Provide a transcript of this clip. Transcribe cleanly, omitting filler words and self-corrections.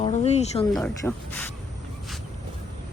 বড়ই সৌন্দর্য।